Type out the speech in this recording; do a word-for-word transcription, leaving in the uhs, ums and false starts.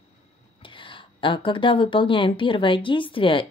Когда выполняем первое действие,